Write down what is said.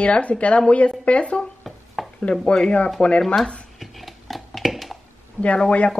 Mirar, si queda muy espeso, le voy a poner más. Ya lo voy a